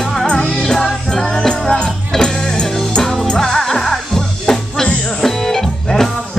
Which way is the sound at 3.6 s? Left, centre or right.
Centre.